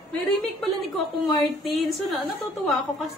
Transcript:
May remake pala ni Coco Martin. So, natutuwa ako kasi.